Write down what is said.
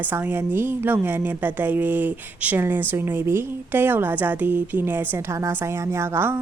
ဆောင်ရွက်မည့်လုပ်ငန်းနှင့်ပတ်သက်၍ရှင်းလင်းဆွေးနွေးပြီးတက်ရောက်လာကြသည့်ပြည်နယ်အဆင့်ဌာနဆိုင်ရာများက။